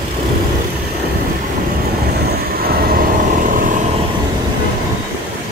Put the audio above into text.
(no speech)